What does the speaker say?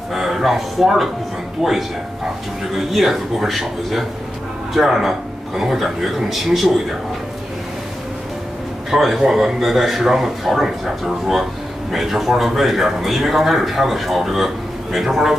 让花儿的部分多一些啊，就是这个叶子部分少一些，这样呢可能会感觉更清秀一点啊。插完以后，咱们再适当的调整一下，就是说每枝花的位置啊什么的，因为刚开始插的时候，这个每枝花的。